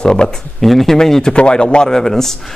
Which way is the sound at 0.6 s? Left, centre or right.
Centre.